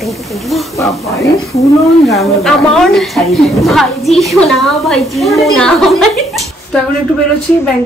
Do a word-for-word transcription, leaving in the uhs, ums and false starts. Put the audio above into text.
বাবা, full on. আমার ভাইজি সোনা, ভাইজি মোনা। তো এখন একটু বেরোচ্ছি ব্যাংক।